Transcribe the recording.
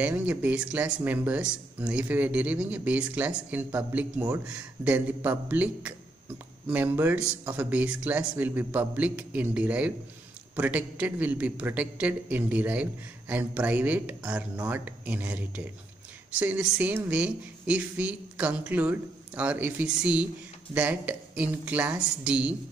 Deriving a base class members, if we are deriving a base class in public mode, then the public members of a base class will be public in derived, protected will be protected in derived, and private are not inherited. So in the same way, if we conclude or if we see that in class D,